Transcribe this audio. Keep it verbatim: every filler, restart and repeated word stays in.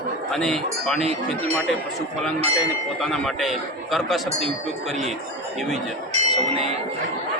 અને પાણી ખેતી માટે, પશુપાલન માટે અને પોતાના માટે કરકસરથી ઉપયોગ કરીએ એવી જ સૌને.